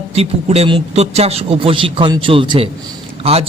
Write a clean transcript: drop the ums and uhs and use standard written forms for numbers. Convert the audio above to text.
পুকুরে মুক্তো চাষ ও প্রশিক্ষণ চলছে। আজ।